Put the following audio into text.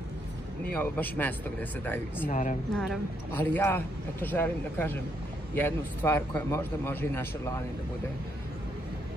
Nije ovo baš mesto gde se daju izjave. Naravno. Naravno. Ali ja, eto, želim da kažem jednu stvar koja možda može i naše Lani da bude.